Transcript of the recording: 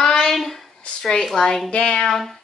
Line, straight line down.